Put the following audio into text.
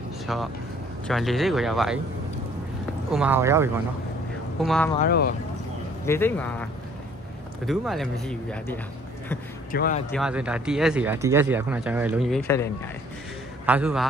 ဆိုတော့ကျွန်တော်လေဆိပ်ကိုရောက်ပါပြီ။အိုမာဟာကိုရောက်ပြီပေါ့နော်။အိုမာဟာမှာတော့လေဆိပ်မှာဘယ်သူမှလည်းမရှိဘူးဗျာသိလား။ဒီမှာဆိုရင်ဒါ TSA ကခုနကျွန်တော်ရဲ့လုံခြုံရေးဖြတ်တဲ့နေရာတွေ။ဒါဆိုပါ။